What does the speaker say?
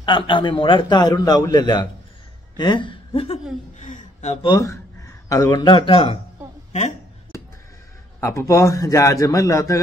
അമ്മിമോടെ അടുത്ത് ആരും ഉണ്ടാവില്ലല്ലോ. അപ്പൊ അതുകൊണ്ടാട്ടാ. അപ്പൊ ജാജമ്മ ഇല്ലാത്ത.